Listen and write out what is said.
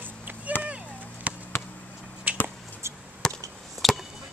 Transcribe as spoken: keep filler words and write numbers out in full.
Yeah.